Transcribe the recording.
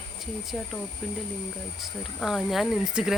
ചേച്ചി ആ ടോപ്പിന്റെ ലിങ്ക് അയച്ചു തരും. ആ, ഞാൻ ഇൻസ്റ്റഗ്രാം.